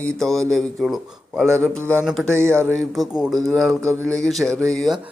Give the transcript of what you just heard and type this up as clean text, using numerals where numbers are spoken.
ഈ തുക ലഭിക്കുകയുള്ളൂ. വളരെ പ്രധാനപ്പെട്ട ഈ അറിയിപ്പ് കൂടുതൽ ആൾക്കാരിലേക്ക് ഷെയർ ചെയ്യുക.